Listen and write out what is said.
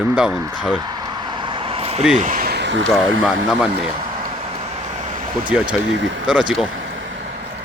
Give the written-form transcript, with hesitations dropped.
아름다운 가을. 우리 불과 얼마 안 남았네요. 곧이어 전립이 떨어지고.